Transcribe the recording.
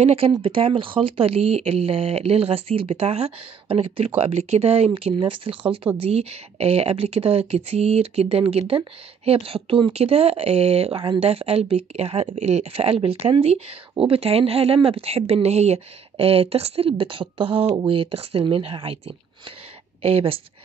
هنا كانت بتعمل خلطة للغسيل بتاعها، وأنا جبت لكم قبل كده يمكن نفس الخلطة دي قبل كده كتير جدا جدا. هي بتحطهم كده عندها في قلب الكاندي، وبتعينها لما بتحب ان هي تغسل بتحطها وتغسل منها عادي. بس.